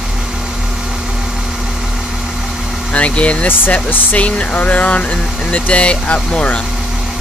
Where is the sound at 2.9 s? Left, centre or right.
Left.